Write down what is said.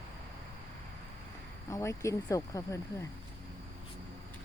เอาไว้กินสุกค่ะเพื่อนๆ